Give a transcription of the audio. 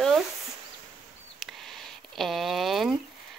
And